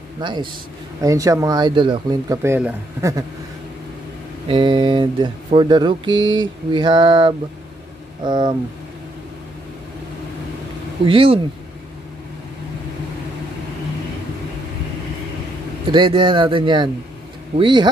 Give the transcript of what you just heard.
Nice. Ayun siya mga idol, oh, Clint Capela. And for the rookie, we have yun. Ready na natin yan. We